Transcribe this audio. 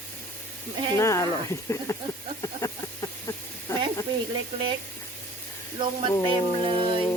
แมง น่าอร่อย แมงปีกเล็กๆ ลงมาเต็มเลย